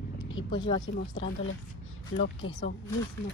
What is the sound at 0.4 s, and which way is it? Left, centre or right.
Speech, centre.